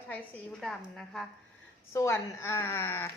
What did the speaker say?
ใช้ซีอิ๊วดำนะคะ ส่วน